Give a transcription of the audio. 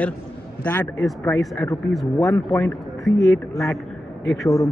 That is priced at rupees 1.38 lakh ex-showroom.